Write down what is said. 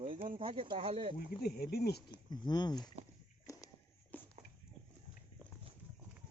প্রয়োজন থাকে তাহলে। কুল কিন্তু হেভি মিষ্টি। হুম।